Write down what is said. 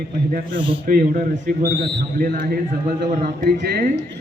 पहिल्यांदा बघतोय एवढा रसिक वर्ग थांबलेला आहे. जवळजवळ रात्रीचे.